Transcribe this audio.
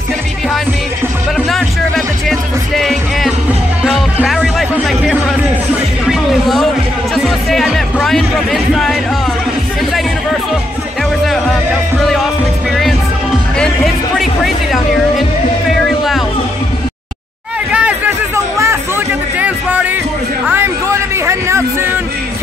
Going to be behind me, but I'm not sure about the chances of staying, and the battery life on my camera is extremely low. Just want to say I met Brian from Inside Universal. That was a really awesome experience, and it's pretty crazy down here and very loud. Alright guys, this is the last look at the dance party. I'm going to be heading out soon.